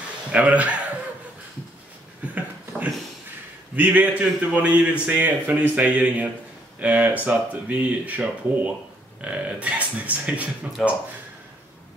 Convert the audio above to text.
Jag menar, vi vet ju inte vad ni vill se för ni säger inget. Så att vi kör på tills ni säger något. Ja.